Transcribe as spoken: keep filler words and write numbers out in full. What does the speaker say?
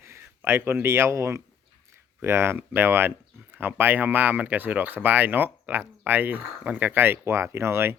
ไปคนเดียว เพื่อแบบว่าเฮาไปเฮามามันก็สะดวกสบายเนาะลัดไปมันก็ใกล้กว่าพี่น้องเอ้ย